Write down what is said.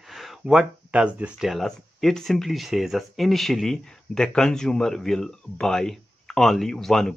What does this tell us? It simply says us initially the consumer will buy only one.